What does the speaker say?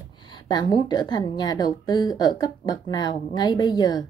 Bạn muốn trở thành nhà đầu tư ở cấp bậc nào ngay bây giờ?